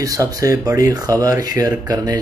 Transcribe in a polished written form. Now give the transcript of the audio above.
सबसे बड़ी खबर शेयर करने।